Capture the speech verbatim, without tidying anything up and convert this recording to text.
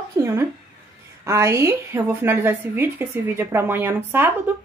Pouquinho, né? Aí, eu vou finalizar esse vídeo, que esse vídeo é pra amanhã no sábado.